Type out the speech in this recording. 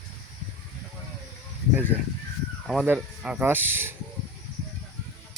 এই যে আমাদের আকাশ।